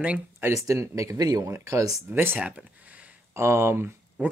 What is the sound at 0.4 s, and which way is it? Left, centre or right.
Speech, right.